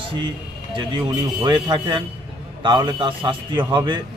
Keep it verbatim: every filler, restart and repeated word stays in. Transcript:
যদি উনি হয়ে থাকেন তাহলে তার শাস্তি হবে।